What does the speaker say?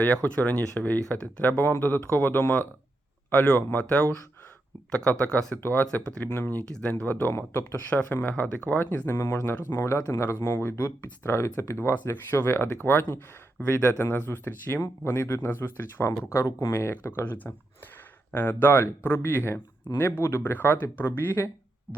Я хочу раніше виїхати. Треба вам додатково дома. Альо, Матеуш, така ситуація, потрібно мені якийсь день-два дома. Тобто шефи мега адекватні, з ними можна розмовляти, на розмову йдуть, підстраюються під вас. Якщо ви адекватні, ви йдете на зустріч їм, вони йдуть на зустріч вам. Рука руку миє, як то кажеться. Далі, пробіги. Не буду брехати, пробіги.